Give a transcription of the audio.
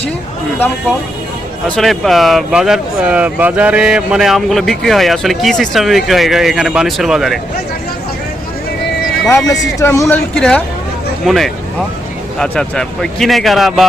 দাম কম। আসলে বাজারে মানে আমগুলো বিক্রি হয়, আসলে কি সিস্টেমে বিক্রি হয় এখানে বানেশ্বর বাজারে? ভাই, আপনার সিস্টেম মনে বিক্রি হয়। মনে? হ্যাঁ। আচ্ছা আচ্ছা, কিনে কারা বা?